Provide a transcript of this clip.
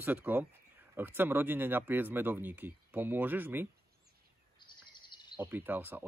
Susedko, chcem rodine napiecť medovníky. Pomôžeš mi? Opýtal sa.